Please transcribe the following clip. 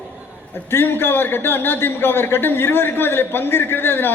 திமுகவாக இருக்கட்டும் அண்ணா திமுகவாக இருக்கட்டும், இருவருக்கும் அதில் பங்கு இருக்கிறது. அதை நான்.